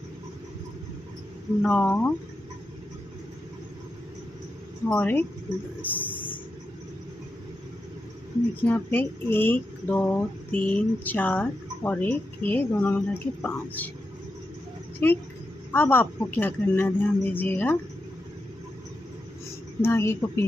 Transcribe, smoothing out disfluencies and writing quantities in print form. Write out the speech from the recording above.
9 और 1 10। देखिए यहाँ पे 1 2 3 4 और 1, ये दोनों मिला के 5। ठीक, अब आपको क्या करना है, ध्यान दीजिएगा, धागे को पीछे।